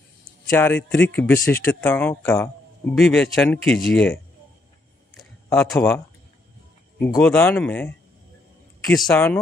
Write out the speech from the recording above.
चारित्रिक विशिष्टताओं का विवेचन कीजिए। अथवा गोदान में किसानों।